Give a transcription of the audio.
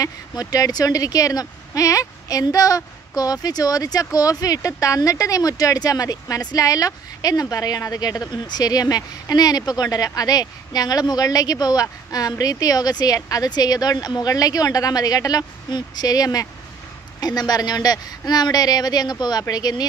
മുറ്റടിച്ചുകൊണ്ടിരിക്കുകയായിരുന്നു. എന്തോ കോഫി ചോദിച്ച കോഫി ഇട്ട് തന്നിട്ട് നീ മുറ്റമടിച്ചാൽ മതി, മനസ്സിലായല്ലോ എന്നും പറയണം. അത് കേട്ടത് ശരിയമ്മേ, എന്നാൽ ഞാനിപ്പോൾ കൊണ്ടുവരാം. അതെ, ഞങ്ങൾ മുകളിലേക്ക് പോവുക ബ്രീത്ത് യോഗ ചെയ്യാൻ, അത് ചെയ്തോണ്ട് മുകളിലേക്ക് കൊണ്ടുവന്നാൽ മതി കേട്ടല്ലോ. ശരിയമ്മേ എന്നും പറഞ്ഞുകൊണ്ട് നമ്മുടെ രേവതി അങ്ങ് പോകുക. അപ്പോഴേക്കും നീ